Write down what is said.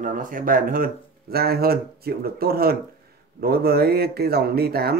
Là nó sẽ bền hơn, dai hơn, chịu được tốt hơn. Đối với cái dòng Ni 8.